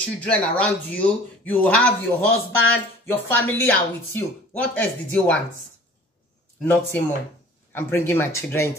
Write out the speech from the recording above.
Children around you, you have your husband, your family are with you. What else did you want? Nothing more. I'm bringing my children.